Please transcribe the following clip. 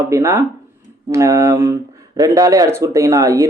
அப்படின்னா ரெண்டாலே அடிச்சு கொடுத்தீங்கன்னா.